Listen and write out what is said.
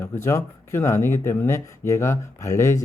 그죠? Q는 아니기 때문에 얘가 발레지.